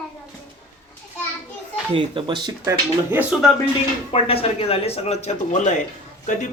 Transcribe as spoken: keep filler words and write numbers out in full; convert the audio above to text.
हे इथं बस शिकतायत मुलं. हे सुद्धा बिल्डिंग पडण्यासारखे झाले, सगळं छत ओलं आहे. कधी.